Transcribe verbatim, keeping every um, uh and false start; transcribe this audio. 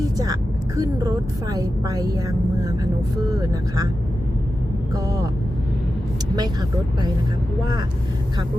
ที่จะขึ้นรถไฟไปยังเมืองฮันโนเวอร์นะคะ ก็ ไม่ขับรถไปนะคะ เพราะว่าขับรถ